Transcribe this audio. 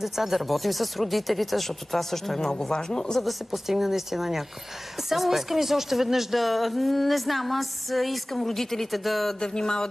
Деца, да работим с родителите, защото това също е много важно, за да се постигне наистина някакъв успех. Само искам и още веднъж да... Не знам, аз искам родителите да внимават.